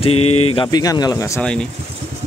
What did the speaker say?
Di Gampingan kalau nggak salah ini.